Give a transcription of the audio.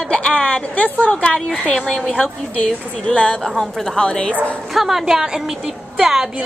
To add this little guy to your family, and we hope you do because he'd love a home for the holidays. Come on down and meet the fabulous.